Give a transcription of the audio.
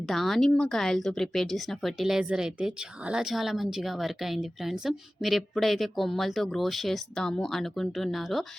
దానిమ్మకాయలతో prepare చేసిన fertiliser అయితే చాలా చాలా మంచిగా వర్క్ అయింది ఫ్రెండ్స్. మీరు ఎప్పుడైతే కొమ్మలతో గ్రో చేస్తాము అనుకుంటున్నారో.